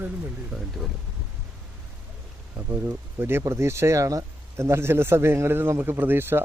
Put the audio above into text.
വേണ്ടി വരും. അപ്പോൾ ഒരു വലിയ പ്രതീക്ഷയാണ്. എന്നാൽ ചില സമയങ്ങളിൽ നമുക്ക് പ്രതീക്ഷ.